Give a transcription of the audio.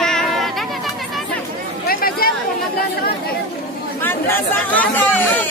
Dadah, dadah, dadah. Woi, Bajempo, Madrasah Oke. Madrasah Oke.